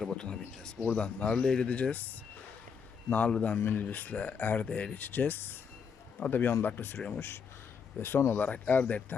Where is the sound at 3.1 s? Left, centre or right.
Left.